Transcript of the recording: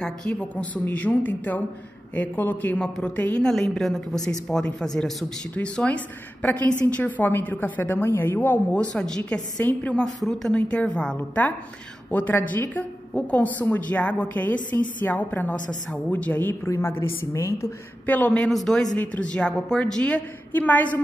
Aqui vou consumir junto, então coloquei uma proteína, lembrando que vocês podem fazer as substituições. Para quem sentir fome entre o café da manhã e o almoço, a dica é sempre uma fruta no intervalo, tá? Outra dica, o consumo de água, que é essencial para a nossa saúde aí, para o emagrecimento, pelo menos 2 litros de água por dia e mais uma